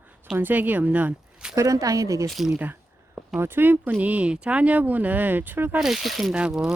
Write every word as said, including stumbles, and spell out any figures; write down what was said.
손색이 없는 그런 땅이 되겠습니다. 어, 주인분이 자녀분을 출가를 시킨다고.